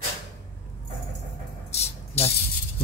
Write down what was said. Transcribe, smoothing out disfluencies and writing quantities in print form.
Đây.